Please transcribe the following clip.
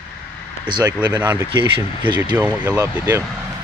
It's like living on vacation because you're doing what you love to do.